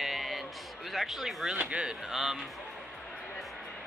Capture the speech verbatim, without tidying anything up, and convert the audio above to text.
And it was actually really good. Um,